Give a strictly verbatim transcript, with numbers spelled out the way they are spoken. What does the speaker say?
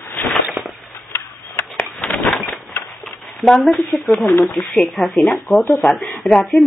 বাংলাদেশের প্রধানমন্ত্রী শেখ হাসিনা গতকাল রাজ্যের।